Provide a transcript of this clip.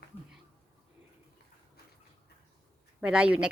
เวลาอยู่ใน